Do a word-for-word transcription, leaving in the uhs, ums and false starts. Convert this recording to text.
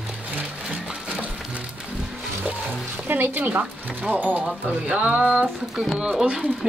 태나 이쯤이가? 어, 어, 맞다. 야, 그거.